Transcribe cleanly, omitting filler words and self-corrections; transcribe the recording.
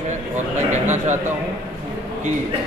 है और मैं कहना चाहता हूँ कि।